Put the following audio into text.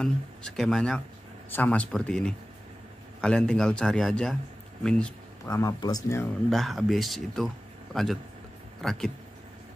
Skemanya sama seperti ini. Kalian tinggal cari aja minus sama plusnya, udah habis itu lanjut rakit.